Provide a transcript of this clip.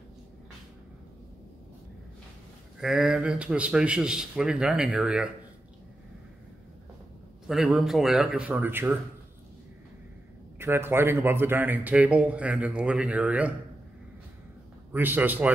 And into a spacious living dining area. Plenty of room to lay out your furniture. Track lighting above the dining table and in the living area. Recessed lighting.